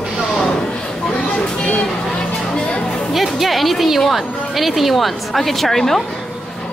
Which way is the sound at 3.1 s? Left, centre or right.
Centre.